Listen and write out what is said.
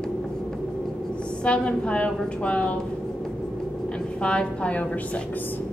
7 pi over 12, and 5 pi over 6.